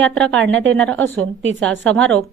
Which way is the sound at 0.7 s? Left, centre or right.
Centre.